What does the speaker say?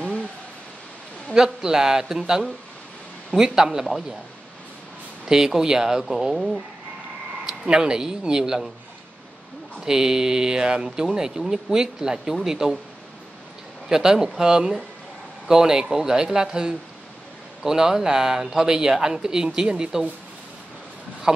Rất là tinh tấn, quyết tâm là bỏ vợ. Thì cô vợ cổ năn nỉ nhiều lần, thì chú này chú nhất quyết là chú đi tu. Cho tới một hôm đó, cô này cổ gửi cái lá thư, cô nói là thôi bây giờ anh cứ yên chí anh đi tu, không.